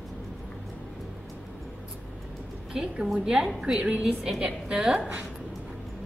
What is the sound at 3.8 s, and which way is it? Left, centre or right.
Speech, right.